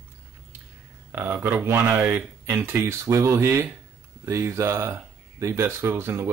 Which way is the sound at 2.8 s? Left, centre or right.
Right.